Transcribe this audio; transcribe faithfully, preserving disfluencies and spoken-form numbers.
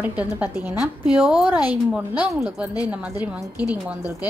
Product வந்து பார்த்தீங்கன்னா pure ஐம்பொன்னில் உங்களுக்கு வந்து இந்த மாதிரி மங்கி ரிங் வந்திருக்கு.